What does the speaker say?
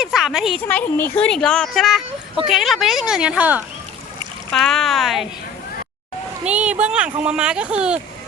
13 นาทีใช่ไหมถึงมีคลื่นอีกรอบใช่ป่ะ โอเคงั้นเราไปเล่นอย่างอื่นกันเถอะ ไป นี่เบื้องหลังของมาม่าก็คือ